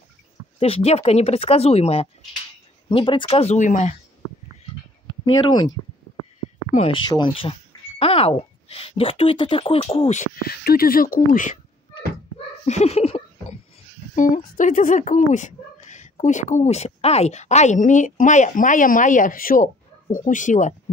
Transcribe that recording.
Ты ж девка непредсказуемая. Непредсказуемая. Мирунь. Мое солнце. Ау! Да кто это такой кусь? Что это за кусь? Что это за кусь? Кусь-кусь. Ай, ай, Майя, Майя, Майя, все, укусила.